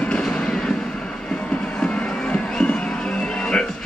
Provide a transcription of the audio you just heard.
Let's